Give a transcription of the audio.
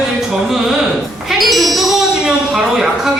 될 점은 팬이 좀 뜨거워지면 바로 약하게.